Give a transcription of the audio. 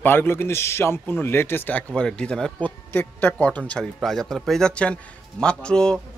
পাড়গুলো কিন্তু সম্পূর্ণ লেটেস্ট একেবারে ডিজাইনের। প্রত্যেকটা কটন শাড়ির প্রাইস আপনারা পেয়ে যাচ্ছেন মাত্র।